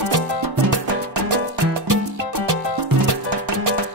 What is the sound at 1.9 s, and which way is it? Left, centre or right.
Music, right.